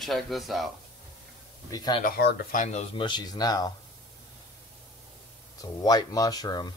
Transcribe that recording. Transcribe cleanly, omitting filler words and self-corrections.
Check this out. It'd be kind of hard to find those mushies now. It's a white mushroom.